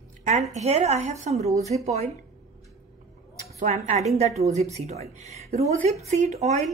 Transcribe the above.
And here I have some rosehip oil. So I'm adding that rosehip seed oil. Rosehip seed oil